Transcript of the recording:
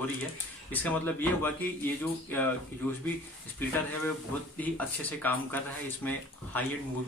रही है। इसका मतलब ये हुआ कि ये जो USB splitter है वह बहुत ही अच्छे से काम कर रहा है। इसमें high and movie.